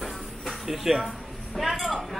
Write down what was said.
谢谢。